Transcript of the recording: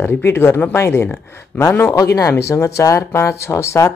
Repeat गर्न पाइँदैन। मानौ अघि नै हामीसँग 4 5 6 7।